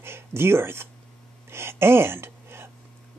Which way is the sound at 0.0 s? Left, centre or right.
Right.